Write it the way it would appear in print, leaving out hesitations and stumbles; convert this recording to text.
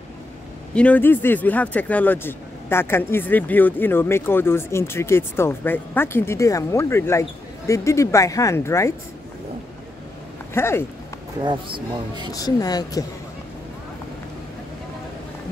You know, these days we have technology that can easily build, make all those intricate stuff. But back in the day, I'm wondering, like, they did it by hand, right? Yeah. Hey. Craftsmanship. Chineke.